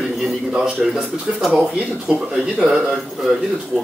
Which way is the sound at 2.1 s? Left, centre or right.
Right.